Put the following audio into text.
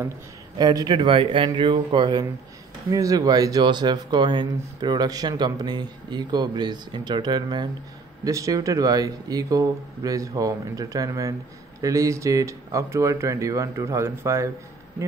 Edited by Andrew Cohen. Music by Joseph Cohen. Production company Echo Bridge Entertainment. Distributed by Echo Bridge Home Entertainment. Release date October 21, 2005. New